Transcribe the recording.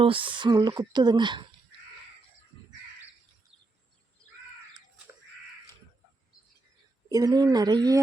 Rose முள் குத்துதுங்க. இதுலேயும் நிறைய.